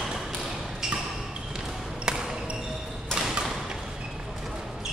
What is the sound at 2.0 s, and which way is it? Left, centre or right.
Basketball bounce, centre.